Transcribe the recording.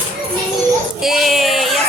A.